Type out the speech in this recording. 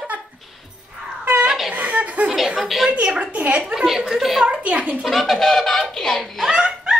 Whatever, Ted. Whatever, Ted. What happened to the party idea? What happened to the party idea?